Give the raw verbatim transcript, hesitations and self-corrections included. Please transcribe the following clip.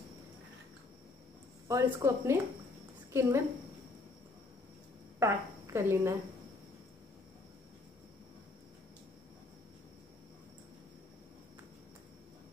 और इसको अपने स्किन में पैक कर लेना है।